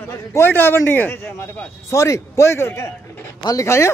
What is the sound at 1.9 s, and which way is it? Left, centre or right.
A man's voice, left.